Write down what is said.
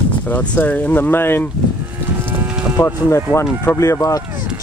But I'd say in the main, apart from that one, probably about